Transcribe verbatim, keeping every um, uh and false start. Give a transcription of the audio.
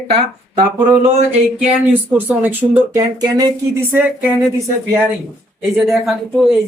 একটা। তারপরে হলো এই can use করছে, অনেক সুন্দর ক্যান। ক্যানে কি দিছে? ক্যানে দিছে বিয়ারিং। এই যে দেখান একটু, এই।